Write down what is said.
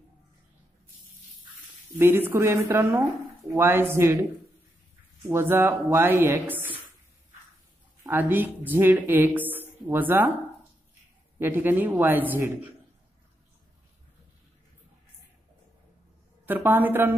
Berries करूया मित्रांनो, YZ वजा YX अधिक ZX वजा या ठिकाणी YZ. तर पहा मित्रांनो.